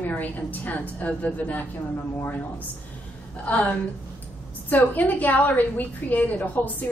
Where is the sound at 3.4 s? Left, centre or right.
Left.